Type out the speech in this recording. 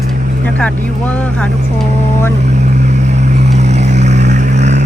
บรรยากาศดีเวอร์ค่ะทุกคน